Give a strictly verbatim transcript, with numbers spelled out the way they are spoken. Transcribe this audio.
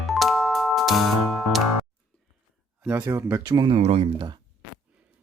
안녕하세요. 맥주 먹는 우렁입니다.